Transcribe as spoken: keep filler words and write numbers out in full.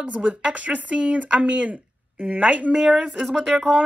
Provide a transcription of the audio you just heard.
With extra scenes. I mean, nightmares is what they're calling.